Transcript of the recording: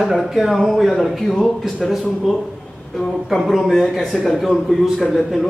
लड़के हो या लड़की हो, किस तरह से उनको कमरों में कैसे करके उनको यूज़ कर लेते हैं लोग।